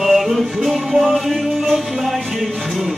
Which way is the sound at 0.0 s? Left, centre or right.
Centre.